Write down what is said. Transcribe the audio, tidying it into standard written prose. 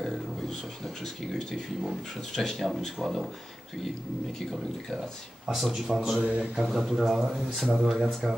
Województwa Świętokrzyskiego i w tej chwili byłoby przedwcześnie, abym składał tu jakiekolwiek deklaracje. A sądzi pan, że kandydatura senatora Jacka